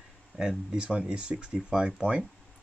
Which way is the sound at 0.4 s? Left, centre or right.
Centre.